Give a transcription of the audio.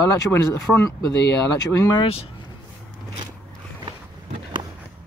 Electric windows at the front with the electric wing mirrors.